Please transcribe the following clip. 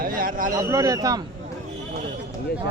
Upload చేస్తాం.